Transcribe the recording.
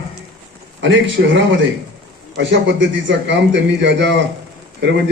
अनेक शहरामध्ये अशा पद्धतीचं काम त्यांनी ज्या ज्या खरं म्हणजे.